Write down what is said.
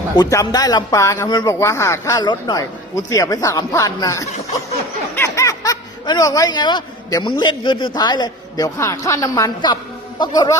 กูจำได้ลำปางอะมันบอกว่าหาค่ารถหน่อย กูเสียไป3,000นะ มันบอกว่ายังไงวะเดี๋ยวมึงเล่นคืนสุดท้ายเลย เดี๋ยวหาค่าน้ำมันกลับ ปรากฏว่า